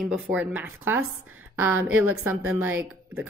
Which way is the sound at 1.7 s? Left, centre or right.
Right.